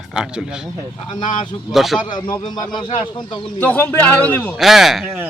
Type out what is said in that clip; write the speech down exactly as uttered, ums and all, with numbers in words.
আটচল্লিশ। না আসুক, দর্শক- আবার নভেম্বর মাসে আসবেন তখন নিয়ে তখন আরো নিব। হ্যাঁ।